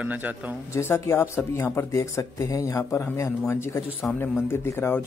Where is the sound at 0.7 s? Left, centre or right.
Left.